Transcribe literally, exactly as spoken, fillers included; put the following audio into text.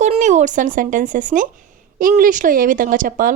కొన్ని words and సెంటెన్సెస్ని ఇంగ్లీష్లో ఏ విధంగా చెప్పాలో.